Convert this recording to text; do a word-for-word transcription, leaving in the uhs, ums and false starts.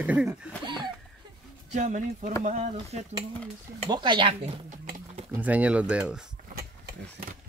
Ya me han informado que tu novio se... Vos callate. Enseñe los dedos.